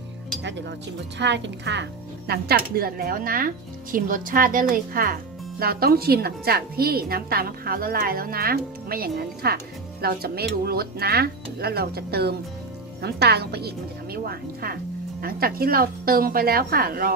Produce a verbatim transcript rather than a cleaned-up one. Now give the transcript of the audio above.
แล้วเดี๋ยวเราชิมรสชาติกันค่ะหลังจากเดือดแล้วนะชิมรสชาติได้เลยค่ะเราต้องชิมหลังจากที่น้ำตาลมะพร้าวละลายแล้วนะไม่อย่างนั้นค่ะเราจะไม่รู้รสนะแล้วเราจะเติม น้ำตาลลงไปอีกมันจะทำให้หวานค่ะหลังจากที่เราเติมไปแล้วค่ะรอ